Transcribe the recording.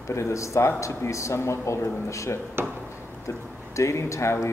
But it is thought to be somewhat older than the ship. The dating tally.